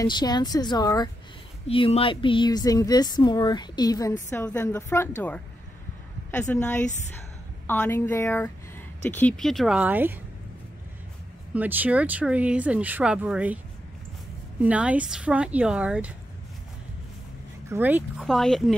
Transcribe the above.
And chances are you might be using this more even so than the front door. Has a nice awning there to keep you dry. Mature trees and shrubbery. Nice front yard. Great quiet.